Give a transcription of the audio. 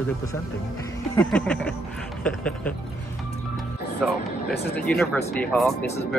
Representing. So this is the university hall. This is where